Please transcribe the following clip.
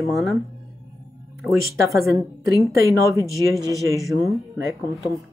Semana. Hoje está fazendo 39 dias de jejum, né? Como estamos